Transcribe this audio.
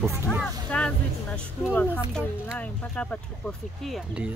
Kazi tunashukuru alhamdulillah mpaka hapa tulipofikia. Ndio.